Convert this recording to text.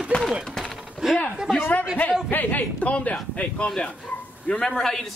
Doing? Yeah, you remember? Hey, calm down. Hey, calm down. You remember how you